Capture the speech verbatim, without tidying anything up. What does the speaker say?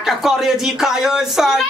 के करेजी खाय।